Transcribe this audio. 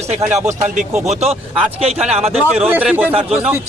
সেখানে অবস্থান বিক্ষোভ হতো। আজকে এখানে আমাদেরকে রোদ্রে বসার জন্য।